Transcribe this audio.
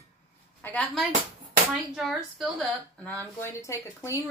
I got my pint jars filled up, and I'm going to take a clean